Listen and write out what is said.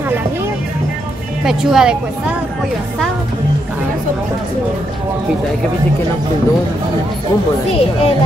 Al ajillo, pechuga de cuesada, pollo asado. Ah, sopita, es que viste que no brindó un combo. Sí,